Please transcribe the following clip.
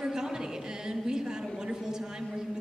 Comedy, and we have had a wonderful time working with.